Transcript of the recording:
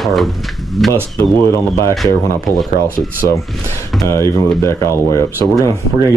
or bust the wood on the back there when I pull across it. So even with the deck all the way up. So we're gonna